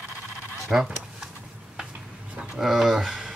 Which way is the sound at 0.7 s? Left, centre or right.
Centre.